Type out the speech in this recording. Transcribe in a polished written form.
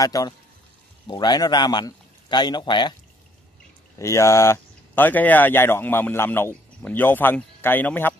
Cho bộ rễ nó ra mạnh, cây nó khỏe. Thì tới cái giai đoạn mà mình làm nụ, mình vô phân, cây nó mới hấp.